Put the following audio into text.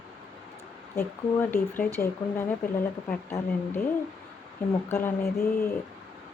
ఎక్కువ deep fry చేయకుండానే పిల్లలకి పెట్టాలండి. ఈ ముక్కలు అనేది.